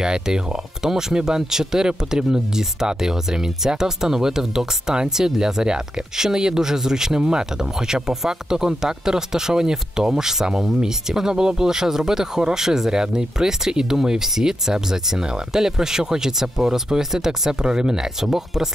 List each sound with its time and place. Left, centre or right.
0.0 s speech: right
7.2 s speech: right
7.9 s speech: centre
18.2 s speech: centre